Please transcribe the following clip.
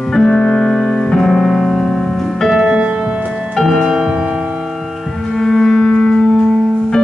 (no speech)